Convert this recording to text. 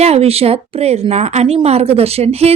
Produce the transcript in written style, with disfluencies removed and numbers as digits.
आयुष्यात प्रेरणा आणि मार्गदर्शन हे.